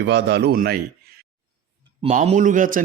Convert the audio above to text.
వివాదాలు ఉన్నాయి. మామూలుగా.